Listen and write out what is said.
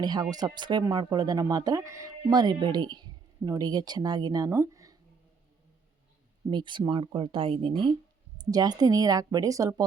ಹಾಗೂ ಸಬ್ಸ್ಕ್ರೈಬ್ ಮಾಡ್ಕೊಳ್ಳೋದನ್ನು ಮಾತ್ರ ಮರಿಬೇಡಿ. ನೋಡಿ, ಈಗ ಚೆನ್ನಾಗಿ ನಾನು ಮಿಕ್ಸ್ ಮಾಡ್ಕೊಳ್ತಾ ಇದ್ದೀನಿ. ಜಾಸ್ತಿ ನೀರು ಹಾಕಬೇಡಿ, ಸ್ವಲ್ಪ.